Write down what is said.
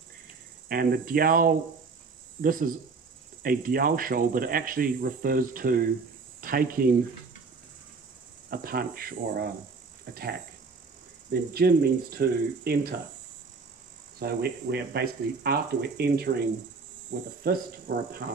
And the diao, this is a diao shou, but it actually refers to taking a punch or a attack. Then jin means to enter. So we're basically, after we're entering with a fist or a